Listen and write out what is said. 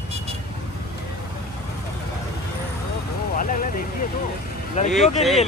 वो अलग अलग देखिए तो लड़कियों के लिए।